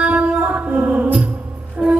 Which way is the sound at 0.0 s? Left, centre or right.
Right.